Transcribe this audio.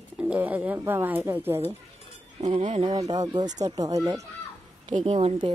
அந்த அது வாயில் வைக்காது. ஏன்னா dog goes the toilet taking one.